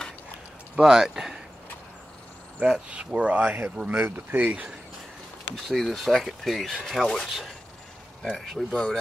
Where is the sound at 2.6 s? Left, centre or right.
Right.